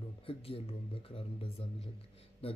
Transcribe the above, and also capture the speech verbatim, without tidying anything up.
ህግ የለውም በክራር እንደዛ የሚል ህግ።